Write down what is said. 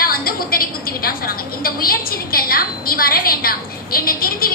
வந்து முத்திரை குத்தி விட்டான்னு சொல்றாங்க. இந்த முயற்சிக்கெல்லாம் நீ வர வேண்டாம், என்னை திருத்தி.